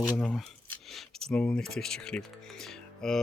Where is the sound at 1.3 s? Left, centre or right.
Centre.